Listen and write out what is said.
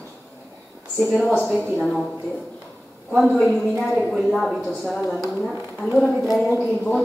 Se però aspetti la notte, quando a illuminare quell'abito sarà la luna, allora vedrai anche il volto.